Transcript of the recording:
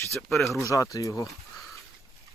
Перегружати його.